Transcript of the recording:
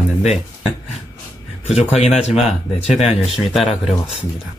부족하긴 하지만 네, 최대한 열심히 따라 그려봤습니다.